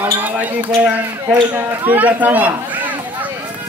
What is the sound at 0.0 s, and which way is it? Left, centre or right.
Basketball bounce, right.